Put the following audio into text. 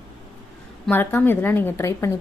மறக்காமல் இதெல்லாம் நீங்கள் ட்ரை பண்ணி.